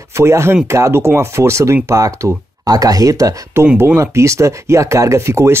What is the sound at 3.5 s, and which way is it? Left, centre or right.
Speech, right.